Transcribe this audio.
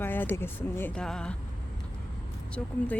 가야 되겠습니다. 조금 더.